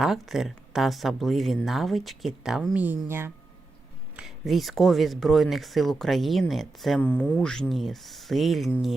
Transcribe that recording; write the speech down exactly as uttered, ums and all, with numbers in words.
Характер та особливі навички та вміння. Військові Збройних сил України – це мужні, сильні.